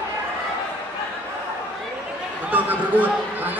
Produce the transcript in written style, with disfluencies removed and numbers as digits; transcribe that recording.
បន្តការប្រកួតបាទ។